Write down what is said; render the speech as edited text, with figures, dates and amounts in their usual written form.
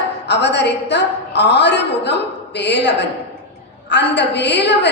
அவதரித்த ஆறுமுகம் வேலவன். அந்த வேலவன்.